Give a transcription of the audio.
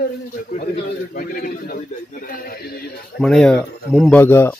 ಮನೆಯ ಮುಂಭಾಗ.